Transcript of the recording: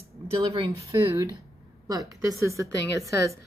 Delivering food. Look, this is the thing. It says,